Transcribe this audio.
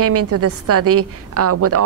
Came into the study with